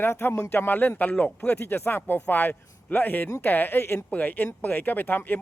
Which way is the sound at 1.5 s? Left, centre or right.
Left.